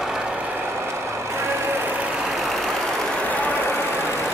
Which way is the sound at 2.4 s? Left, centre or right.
Centre.